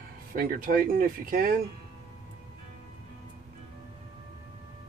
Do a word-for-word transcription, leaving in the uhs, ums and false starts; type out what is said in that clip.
Finger tighten if you can.